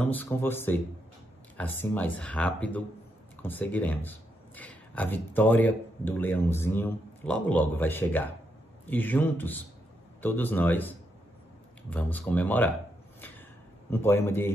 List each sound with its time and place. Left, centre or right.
0.0 s speech: centre
11.9 s speech: centre
13.8 s speech: centre